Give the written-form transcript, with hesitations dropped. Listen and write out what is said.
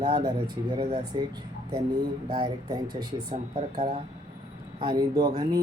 आधाराची गरज असेल त्यांनी डायरेक्ट त्यांच्याशी संपर्क करा आणि दोघांनी.